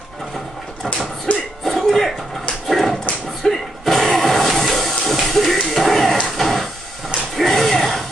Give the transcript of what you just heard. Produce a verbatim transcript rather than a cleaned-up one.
そこで。